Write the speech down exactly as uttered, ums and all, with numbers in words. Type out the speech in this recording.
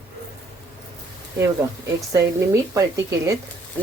हे बघा, एक साईडने मी पलटी केलेत. आणि.